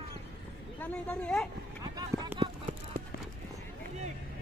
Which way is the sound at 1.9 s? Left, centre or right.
Centre.